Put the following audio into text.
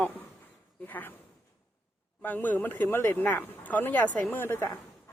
นี่ค่ะ บางมื้อมันขึ้นมาเล่นน้ำ ขออนุญาตใส่มือด้วยจ้ะ